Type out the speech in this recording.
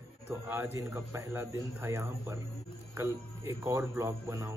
तो आज इनका पहला दिन था यहाँ पर। कल एक और ब्लॉग बनाऊँ।